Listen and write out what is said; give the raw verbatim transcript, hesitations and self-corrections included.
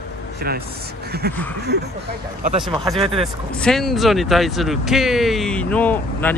知らないです。私も初めてです。先祖に対する敬意の何。